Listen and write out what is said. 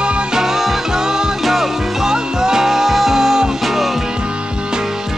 No, no, no, oh, no.